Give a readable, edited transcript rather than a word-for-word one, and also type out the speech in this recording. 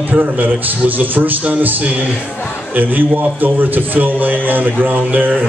Paramedics was the first on the scene, and he walked over to Phil laying on the ground there.